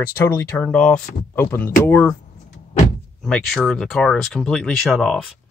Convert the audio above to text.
It's totally turned off. Open the door. Make sure the car is completely shut off.